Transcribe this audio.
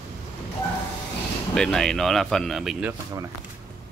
Bên này nó là phần bình nước này các bạn này.